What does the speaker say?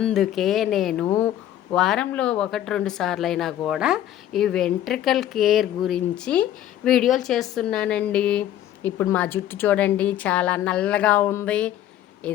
అందుకే నేను వారంలో 1-2 సార్లైనా కూడా ఈ వెంట్రుకల కేర్ గురించి వీడియోలు చేస్తున్నానండి. ఇప్పుడు మా జుట్టు చూడండి, చాలా నల్లగా ఉంది.